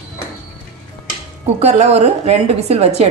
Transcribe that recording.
குக்கரில் ஒரு 2 விசில் வச்சு.